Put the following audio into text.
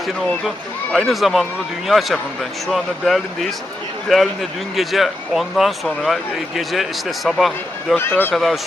Oldu. Aynı zamanda da dünya çapında şu anda Berlin'deyiz. Berlin'de dün gece ondan sonra gece işte sabah 4'lere kadar.